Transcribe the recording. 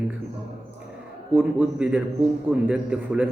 কোন উদ্ভিদের পুংকোণ দেখতে ফুলের